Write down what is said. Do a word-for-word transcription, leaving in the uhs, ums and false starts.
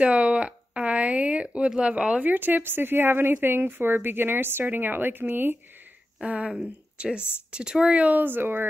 So I would love all of your tips if you have anything for beginners starting out like me, um, just tutorials or